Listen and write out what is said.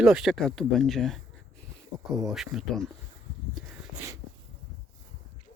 Ilość jaka tu będzie około 8 ton.